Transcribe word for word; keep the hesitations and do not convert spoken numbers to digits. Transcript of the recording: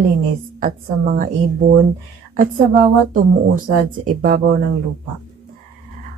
Malinis at sa mga ibon at sa bawat umuusad sa ibabaw ng lupa.